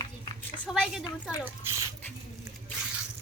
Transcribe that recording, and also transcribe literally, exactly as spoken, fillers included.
তো সবাইকে দেবো, চলো।